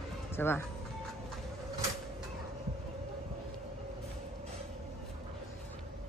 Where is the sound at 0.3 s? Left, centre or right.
Centre.